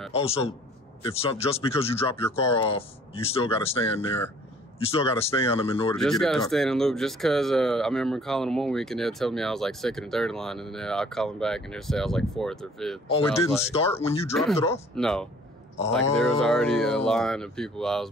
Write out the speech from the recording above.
Oh, so if some just because you drop your car off, you still got to stand there. You still got to stay on them in order to get it done. Just got to stay in the loop. Just because I remember calling them one week and they'll tell me I was like second and third in line, and then I'll call them back and they'll say I was like fourth or fifth. Oh, it didn't start when you dropped it off? No. Like there was already a line of people I was